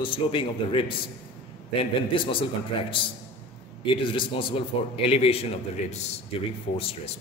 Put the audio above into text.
Sloping of the ribs. Then when this muscle contracts, it is responsible for elevation of the ribs during forced